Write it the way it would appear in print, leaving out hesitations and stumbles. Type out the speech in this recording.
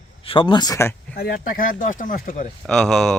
সব মাছ খায়। আর একটা খায় 10টা নষ্ট করে। ওহো।